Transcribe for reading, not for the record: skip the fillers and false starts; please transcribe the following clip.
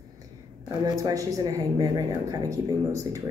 That's why she's in a hangman right now, kind of keeping mostly to